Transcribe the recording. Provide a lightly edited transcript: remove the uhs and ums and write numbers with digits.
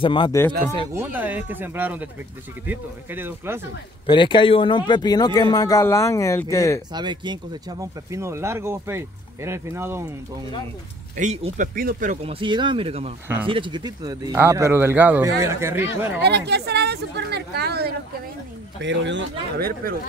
Más de esto. La segunda es que sembraron de chiquitito, es que hay de dos clases. Pero es que hay uno, un pepino que es más galán, el que... ¿Sabe quién cosechaba un pepino largo, vos, Pey? Era el finado don... Ey, un pepino, pero como así llegaba, mire, camarón. Así era chiquitito. Ah, pero delgado. Pero mira qué rico era. Pero aquí será de supermercado, de los que venden. Pero yo no, a ver, pero...